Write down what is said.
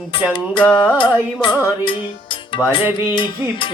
ചങ്കായി മാറി വലവീശി.